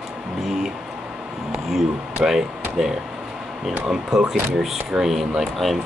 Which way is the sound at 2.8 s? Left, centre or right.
Centre.